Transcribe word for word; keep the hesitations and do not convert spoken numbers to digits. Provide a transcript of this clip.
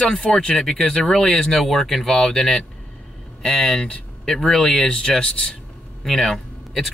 It's unfortunate because there really is no work involved in it, and it really is just, you know, it's